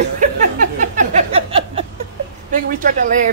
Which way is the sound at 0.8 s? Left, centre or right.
Centre.